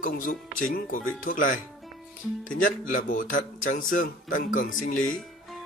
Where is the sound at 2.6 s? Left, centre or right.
Left.